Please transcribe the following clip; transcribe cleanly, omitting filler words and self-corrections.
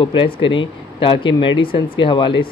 को प्रेस करें ताकि मेडिसिन्स के हवाले।